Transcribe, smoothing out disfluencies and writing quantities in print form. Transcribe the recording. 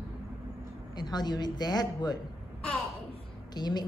And how do you read that word? N. Can you make